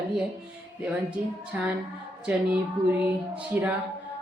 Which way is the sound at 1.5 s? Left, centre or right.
Centre.